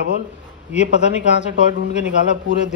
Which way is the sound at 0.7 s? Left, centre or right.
Left.